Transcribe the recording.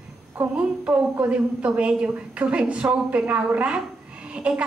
Con un pouco de unto vello que o ben soupen ahorrar, e ca.